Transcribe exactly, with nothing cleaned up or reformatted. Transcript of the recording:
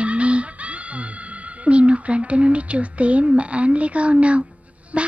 నిన్ను ఫ్రంట్ నుండి చూస్తే మ్యాన్లీగా ఉన్నావు.